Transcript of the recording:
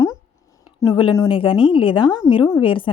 నువ్వుల నూనె కానీ లేదా మీరు వేరుశనగ.